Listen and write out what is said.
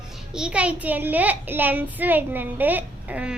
ഈ കൈച്ചെയിനിൽ ലെൻസ് വരുന്നുണ്ട്.